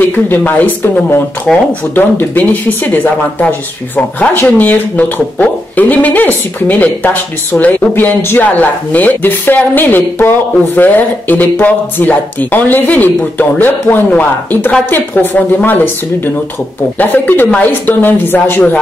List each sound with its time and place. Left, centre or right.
0.0 s speech: left
1.5 s speech: centre
2.0 s speech: left
17.0 s speech: left